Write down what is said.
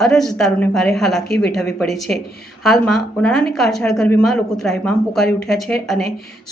અરજદારોને ભારે હાલાકી વેઠવવી પડી છે. હાલમાં ઉનાળાની કાળઝાળ ગરમીમાં લોકો ત્રાહિમામ પુકારી ઉઠ્યા છે અને.